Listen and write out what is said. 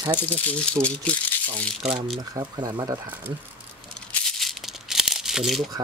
ใช้เป็นกระสุน 0.2 กรัมนะครับ ขนาดมาตรฐาน ตัวนี้ลูกค้า